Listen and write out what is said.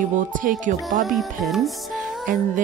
You will take your bobby pin and